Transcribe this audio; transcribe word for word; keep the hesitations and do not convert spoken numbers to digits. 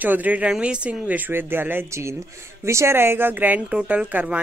चौधरी रणवीर सिंह विश्वविद्यालय जींद। विषय रहेगा ग्रैंड टोटल करवाने।